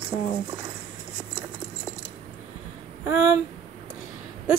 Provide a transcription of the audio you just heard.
So, this